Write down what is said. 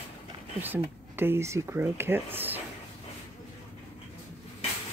There's some daisy grow kits.